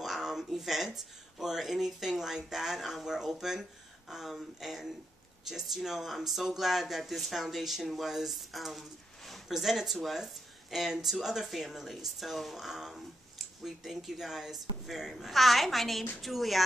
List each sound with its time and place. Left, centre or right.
0.0 s speech: centre